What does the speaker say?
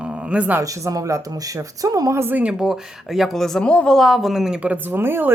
Не знаю, чи замовлятиму ще в цьому магазині, бо я коли замовила, вони мені передзвонили.